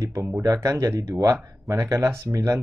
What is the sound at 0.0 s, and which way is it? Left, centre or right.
Speech, right.